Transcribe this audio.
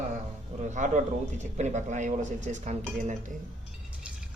ஒரு hot water ஊற்றி check பண்ணி பார்க்கலாம் எவ்வளோ செல்சியஸ் காமிக்குது என்னன்ட்டு.